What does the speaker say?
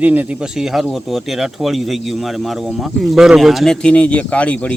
ને તે પછી સારું હતું. અત્યારે અઠવાડિયું થઈ ગયું મારે મારવામાં. બરોબર છે. આનેથી નહીં જે કાળી પડી.